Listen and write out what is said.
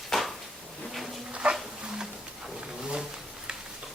O zaman.